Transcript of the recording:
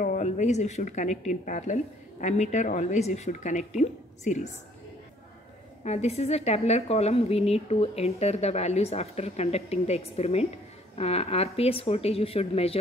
Always you should connect in parallel, ammeter always you should connect in series. This is a tabular column. We need to enter the values after conducting the experiment. RPS voltage you should measure.